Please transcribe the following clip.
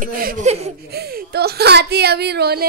तो हाथी अभी रोने।